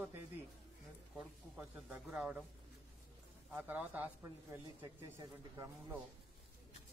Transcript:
తేదీ కొడుకు కొంచెం దగ్గు రావడం, ఆ తర్వాత హాస్పిటల్కి వెళ్లి చెక్ చేసేటువంటి క్రమంలో.